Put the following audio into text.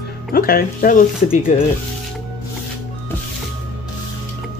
Okay, that looks to be good.